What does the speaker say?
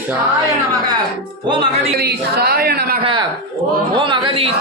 சாய நமக. ஓம் அகத்தீசாய நமக. ஓம் அகதி.